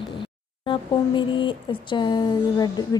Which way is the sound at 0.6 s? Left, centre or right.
Left.